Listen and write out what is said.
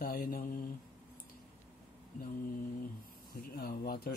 Tayo ng water.